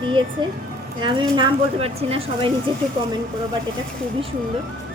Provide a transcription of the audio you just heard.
দিয়েছে, আমি নাম বলতে পারছি না, সবাই নিচে একটু কমেন্ট করো, বাট এটা খুবই সুন্দর।